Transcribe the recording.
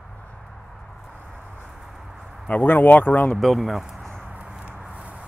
All right, we're gonna walk around the building now.